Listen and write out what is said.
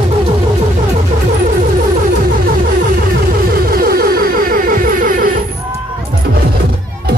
(no speech)